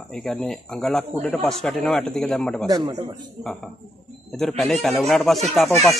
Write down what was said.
ඒ කියන්නේ අඟලක් උඩට පස් වැටෙනවා ඇට ටික දැම්මට පස්සේ. දැම්මට පස්සේ. ආහා. එතකොට පැලේ පැලවුණාට පස්සෙත් ආපහු පස්.